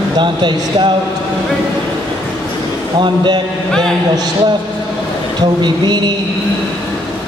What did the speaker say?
Dante Stout. On deck, Daniel Schleff, Toby Beanie.